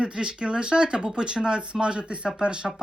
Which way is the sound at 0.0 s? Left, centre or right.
Right.